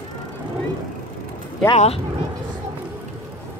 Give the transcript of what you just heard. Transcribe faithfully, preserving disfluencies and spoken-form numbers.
Yeah.